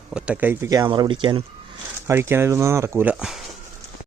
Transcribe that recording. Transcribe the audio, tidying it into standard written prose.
ഒറ്റക്കൈക്ക് camera പിടിക്കാനും അഴിക്കാനൊന്നും നടക്കൂല.